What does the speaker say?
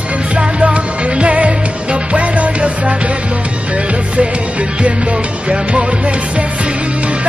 Pensando en él, no puedo yo saberlo, pero sé que entiendo que amor necesita.